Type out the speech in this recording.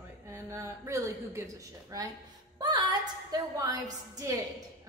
And really, who gives a shit, right? But their wives did.